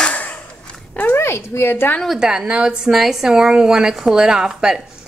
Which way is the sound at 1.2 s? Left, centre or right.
Left.